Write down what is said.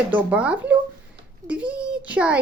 Добавлю 2 чайні.